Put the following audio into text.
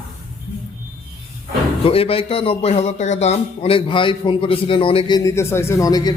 তো এই বাইকটা 90,000 টাকা দাম। অনেক ভাই ফোন করেছিলেন, অনেকেই নিতে চাইছেন, অনেকে।